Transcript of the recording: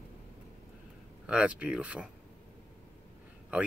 That's beautiful. Oh,